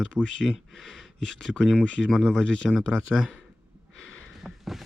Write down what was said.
Odpuści, jeśli tylko nie musi zmarnować życia na pracę.